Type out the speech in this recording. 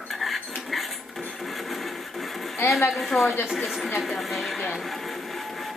And my controller just disconnected on me again.